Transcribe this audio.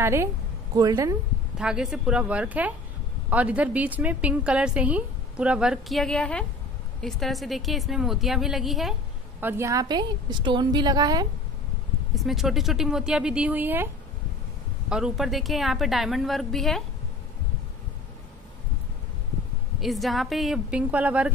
किनारे गोल्डन धागे से पूरा वर्क है और इधर बीच में पिंक कलर से ही पूरा वर्क किया गया है। इस तरह से देखिए इसमें मोतियां भी लगी है और यहाँ पे स्टोन भी लगा है। इसमें छोटी छोटी मोतियां भी दी हुई है और ऊपर देखिए यहाँ पे डायमंड वर्क भी है। इस जहाँ पे ये पिंक वाला वर्क।